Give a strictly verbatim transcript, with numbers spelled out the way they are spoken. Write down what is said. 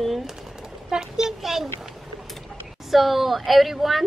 So everyone.